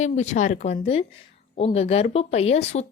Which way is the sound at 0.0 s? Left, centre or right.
Left.